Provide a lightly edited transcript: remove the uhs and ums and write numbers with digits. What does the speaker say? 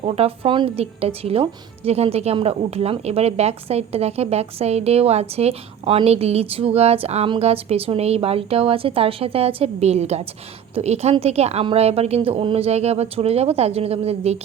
ওটা ফ্রন্ট দিকটা ছিল যেখান থেকে আমরা উঠলাম। এবারে ব্যাক সাইডটা দেখে, ব্যাক সাইডেও আছে অনেক লিচু গাছ, আম গাছ, পেছনে এই বাড়িটাও আছে, তার সাথে আছে বেল গাছ। তো এখান থেকে আমরা এবার কিন্তু অন্য জায়গায় আবার চলে যাব, তার জন্য তোমাদের দেখি।